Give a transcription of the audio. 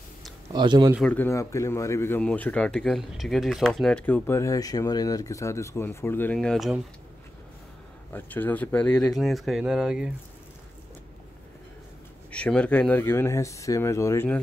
आज हम अनफोल्ड करेंगे आपके लिए मारी का मोस्ट आर्टिकल, ठीक है जी। सॉफ्ट नेट के ऊपर है, शिमर इनर के साथ इसको अनफोल्ड करेंगे आज हम। अच्छा, सबसे पहले ये देख लें, इसका इनर आ गया, शिमर का इनर गिवन है, same as original.